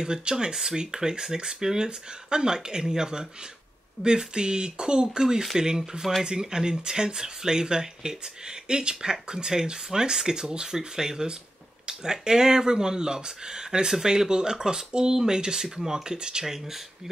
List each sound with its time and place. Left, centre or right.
0.0 s speech: right
16.2 s speech: right